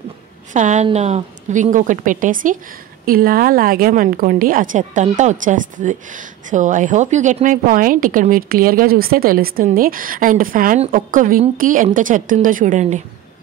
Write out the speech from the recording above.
Fan wing ఒకటి పెట్టేసి ఇలా లాగామనుకోండి, ఆ చెత్త అంతా వచ్చేస్తుంది. So I hope you get my point. ఇక్కడ మీరు క్లియర్గా చూస్తే తెలుస్తుంది. అండ్ ఫ్యాన్ ఒక్క వింగ్కి ఎంత చెత్త ఉందో చూడండి.